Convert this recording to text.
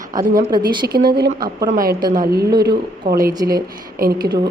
അത് ഞാൻ പ്രതീക്ഷിക്കുന്നതിലും അപ്പുറമായിട്ട് നല്ലൊരു കോളേജിൽ എനിക്കൊരു.